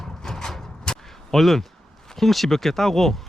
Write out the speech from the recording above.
얼른 홍시 몇 개 따고.